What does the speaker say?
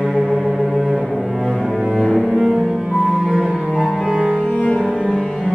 (no speech)